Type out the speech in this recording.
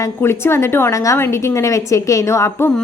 കുളിച്ച് വന്നിട്ട് ഉണങ്ങാൻ വേണ്ടിയിട്ട് ഇങ്ങനെ വെച്ചേക്കായിരുന്നു. അപ്പോൾ ഉമ്മ